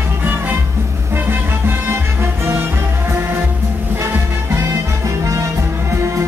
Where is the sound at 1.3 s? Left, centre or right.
Right.